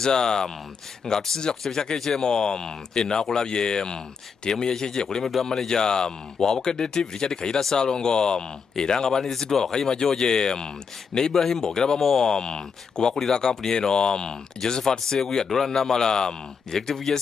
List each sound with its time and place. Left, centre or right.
0.0 s speech: centre